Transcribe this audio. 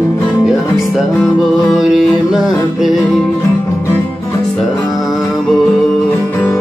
Я с тобой, Римна, с тобой.